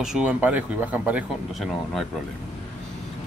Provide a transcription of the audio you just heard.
Suben parejo y bajan parejo, entonces no hay problema.